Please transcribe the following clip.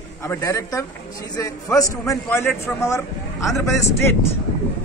ఆమె director. She a first women pilot from our Andhra Pradesh state.